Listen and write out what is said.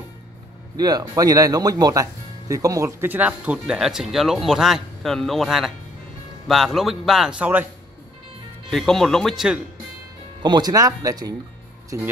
Đi qua nhìn đây, lỗ mic 1 này thì có một cái chiếc áp thụt để chỉnh cho lỗ 12, lỗ 12 này. Và lỗ mic 3 đằng sau đây thì có một lỗ mic, có một chiếc áp để chỉnh.